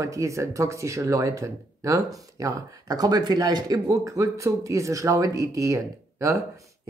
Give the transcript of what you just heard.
Diesen toxischen Leuten. Ne? Ja, da kommen vielleicht im Rückzug diese schlauen Ideen. Ne?